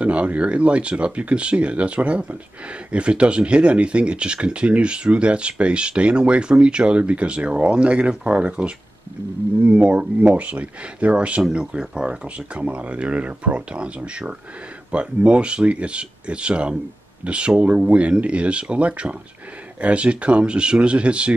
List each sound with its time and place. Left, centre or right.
0.0 s speech: right